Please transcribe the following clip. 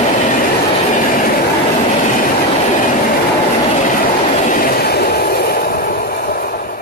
(no speech)